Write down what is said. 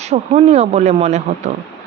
অসহনীয় বলে মনে হতো।